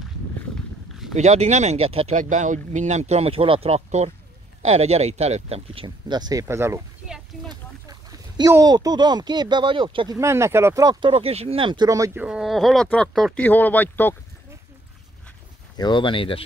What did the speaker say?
Ugye addig nem engedhetlek be, hogy nem tudom, hogy hol a traktor. Erre gyere itt előttem, kicsim. De szép ez a ló. Jó, tudom, képbe vagyok, csak itt mennek el a traktorok, és nem tudom, hogy hol a traktor, ti hol vagytok. Jó van, édes.